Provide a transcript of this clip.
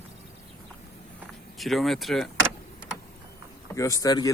Kilometre gösterge.